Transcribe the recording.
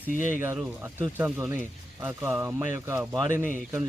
CI గారు అత్యుత్సాహంతో ఆ యొక్క అమ్మాయి యొక్క బాడీని ఇక్కడ.